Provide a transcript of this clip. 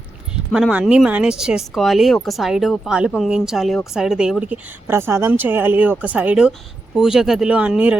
మనం అన్నీ మేనేజ్ చేసుకోవాలి. ఒక సైడు పాలు పొంగించాలి, ఒక సైడు దేవుడికి ప్రసాదం చేయాలి, ఒక సైడు పూజ గదిలో అన్నీ.